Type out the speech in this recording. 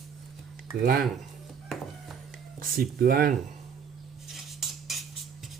ล่าง 10 ล่าง